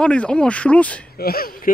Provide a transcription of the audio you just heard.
Dann ist auch mal Schluss. Ja.